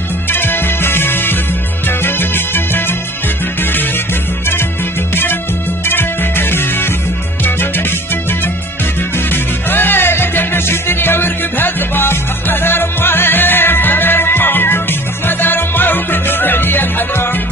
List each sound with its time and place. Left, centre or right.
0.3 s music: left